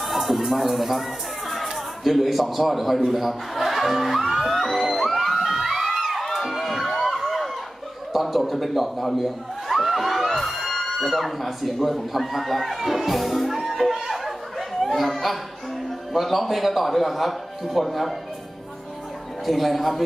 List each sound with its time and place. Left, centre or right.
0.0 s a man's voice: centre
3.1 s music: centre
6.2 s music: centre
7.1 s a sound: centre
16.1 s a man's voice: centre
19.4 s a man's voice: centre